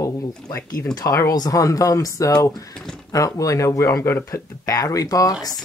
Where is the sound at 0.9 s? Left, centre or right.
Left.